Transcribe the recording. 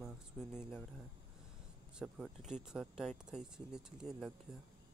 Mask भी नहीं लग रहा है, सब थोड़ा टाइट था इसीलिए चलिए लग गया।